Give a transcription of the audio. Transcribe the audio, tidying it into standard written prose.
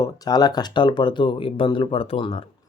చాలా కష్టాలు పడుతూ ఇబ్బందులు పడుతూ ఉన్నారు.